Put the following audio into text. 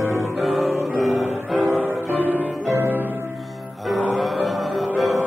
Know thy.